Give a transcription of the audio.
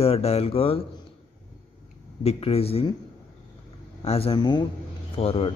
The dial gauge decreasing as I move forward.